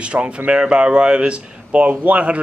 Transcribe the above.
Strong for Maryborough Rovers by 100.